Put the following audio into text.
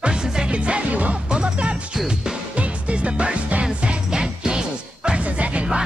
First and Second Samuel, full of God's truth. Next is the First and Second Kings. First and Second Chronicles.